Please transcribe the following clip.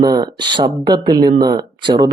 ശബ്ദത്തിൽ നിന്ന്.